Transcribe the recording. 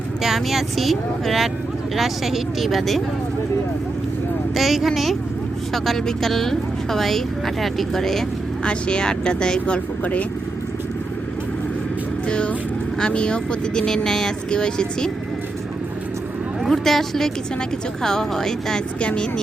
তা আমি আছি রাজশাহী টিবাঁধে। তো এখানে সকাল বিকাল সবাই হাঁটাহাঁটি করে, আসে, আড্ডা দেয়, গল্প করে। তো আমিও প্রতিদিনের ন্যায় আজকেও এসেছি। ঘুরতে আসলে কিছু না কিছু খাওয়া হয়। তা আজকে আমি।